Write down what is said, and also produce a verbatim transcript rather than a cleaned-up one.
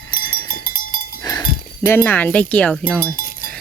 เดือนหนานได้เกี่ยวพี่น้องเอ้ย